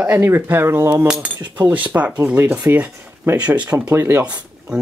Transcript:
Any repair on a lawnmower, just pull this spark plug lead off here, make sure it's completely off, and